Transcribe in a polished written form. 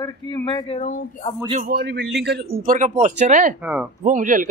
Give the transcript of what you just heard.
कि मैं कह रहा हूँ कि अब मुझे वो वाली बिल्डिंग का जो ऊपर का पोस्चर है, हाँ। वो मुझे हल्का।